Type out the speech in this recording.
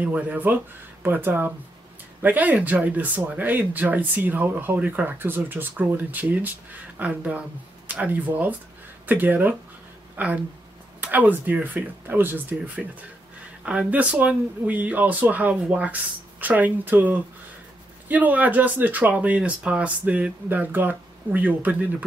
Whatever. But like, I enjoyed this one. I enjoyed seeing how the characters have just grown and changed and evolved together. And I was there for it. I was just there for it. And this one, we also have Wax trying to, you know, address the trauma in his past that got reopened in the